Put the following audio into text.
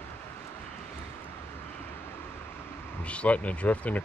I'm just letting it drift in the